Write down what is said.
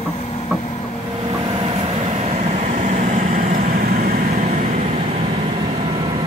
(no speech)